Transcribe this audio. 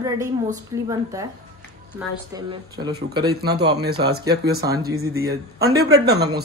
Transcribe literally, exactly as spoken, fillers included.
Bread ही mostly बनता है नाश्ते में। चलो शुक्र है इतना तो आपने एहसास किया, कोई आसान चीज ही दी है। अंडे ब्रेड डालना कौन।